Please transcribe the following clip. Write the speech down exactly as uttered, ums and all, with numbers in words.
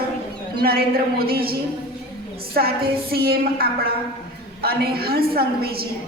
નરેન્દ્ર મોદીજી સાથે સીએમ આપણા અને હર્ષ સંઘવીજી.